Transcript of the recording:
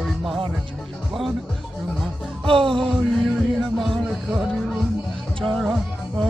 Mane.